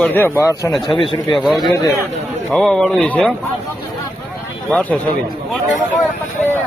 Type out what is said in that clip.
છે 1226 રૂપિયા ભાવ થયો છે. હવા વાળું છે, 1226.